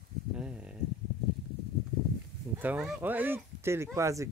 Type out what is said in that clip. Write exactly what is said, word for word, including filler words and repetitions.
É. Então, olha aí, ele quase.